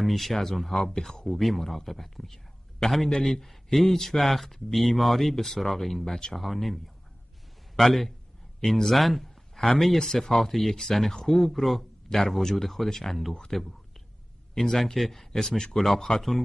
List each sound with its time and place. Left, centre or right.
0.0 s a man's voice: centre